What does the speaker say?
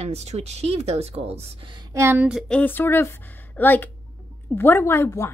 To achieve those goals, and a sort of like, what do I want?